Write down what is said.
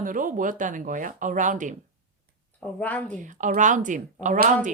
모였다는 거예요. Around him. Around him. Around him. Around him.